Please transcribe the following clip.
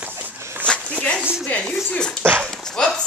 Hey guys, you can be on YouTube. Whoops.